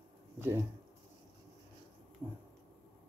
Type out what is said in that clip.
Macam.